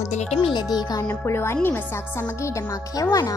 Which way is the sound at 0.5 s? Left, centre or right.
Left.